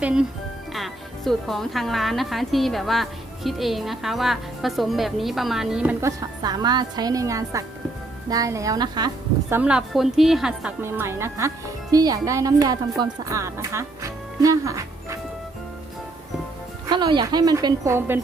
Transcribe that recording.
เป็น สูตรของทางร้านนะคะที่แบบว่าคิดเองนะคะว่าผสมแบบนี้ประมาณนี้มันก็สามารถใช้ในงานสัก ได้แล้วนะคะสำหรับคนที่หัดสักใหม่ ๆนะคะ ที่อยากได้น้ำยาทำความสะอาดนะคะ เนี่ยค่ะ ถ้าเราอยากให้มันเป็นโฟมเป็น